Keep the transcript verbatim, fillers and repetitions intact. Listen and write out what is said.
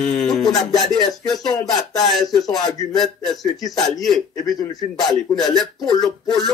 Tout moun ap gade, èske son batay, èske son argument, èske ki sa li ye, epi tou li fin pale. Kounye a, lè Polo, Polo.